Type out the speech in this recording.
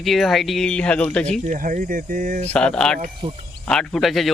किती हाईट येईल ह्या गवताची? याची हाईट येते 7, 8. 8 फूट. 8 फुटाच्या.